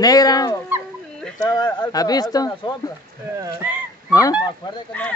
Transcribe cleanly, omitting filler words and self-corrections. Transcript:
Negra. ¿Has visto? ¿Ah?